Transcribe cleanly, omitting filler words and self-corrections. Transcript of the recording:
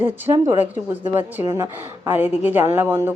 যাচ্ছিলাম তো ওরা কিছু বুঝতে পারছিল না। আর এদিকে জানলা বন্ধ।